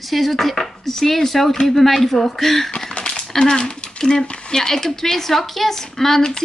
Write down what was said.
Zeezout heeft bij mij de voorkeur. En dan knip. Ja, ik heb twee zakjes, maar dat